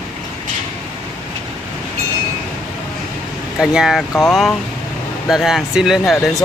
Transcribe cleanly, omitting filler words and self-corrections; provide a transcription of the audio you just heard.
Cả nhà có đặt hàng xin liên hệ đến số.